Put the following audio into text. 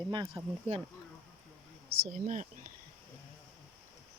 มากค่ะเพื่อนๆสวยมาก